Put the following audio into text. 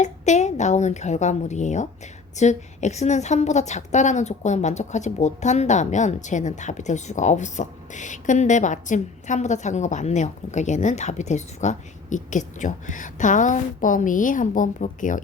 때 나오는 결과물이에요. 즉 x는 3보다 작다라는 조건을 만족하지 못한다면 쟤는 답이 될 수가 없어. 근데 마침 3보다 작은 거 맞네요. 그러니까 얘는 답이 될 수가 있겠죠. 다음 범위 한번 볼게요.